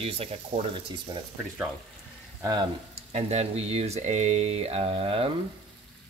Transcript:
Use like a quarter of a teaspoon. It's pretty strong. And then we use a